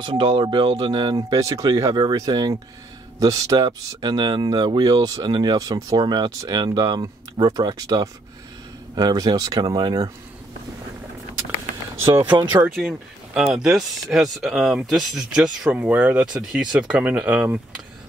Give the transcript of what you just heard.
Dollar build, and then basically you have everything, the steps and then the wheels, and then you have some floor mats and roof rack stuff, and everything else is kind of minor. So phone charging, this is just from wear. That's adhesive coming.